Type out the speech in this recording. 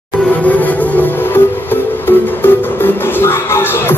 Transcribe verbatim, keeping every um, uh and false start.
(no speech)